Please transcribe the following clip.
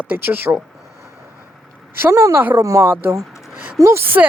чи що? Шановна громадо, ну все.